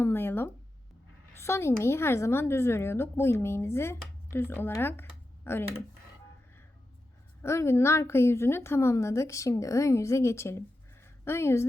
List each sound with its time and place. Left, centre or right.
0.0 s a sound: left
1.4 s a woman's voice: left
7.4 s a woman's voice: left